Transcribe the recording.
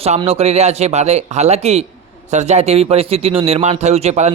સામનો કરી રહ્યા છે. ભારે હાલાકી સર્જાય તેવી પરિસ્થિતિનું નિર્માણ થયું છે. પાલન.